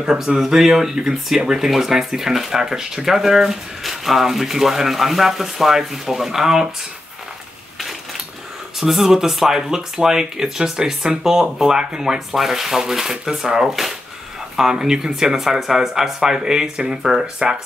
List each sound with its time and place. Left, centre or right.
0.0 s speech: centre
0.4 s speech: centre
8.7 s speech: centre